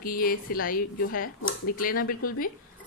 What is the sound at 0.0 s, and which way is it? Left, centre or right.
Speech, left.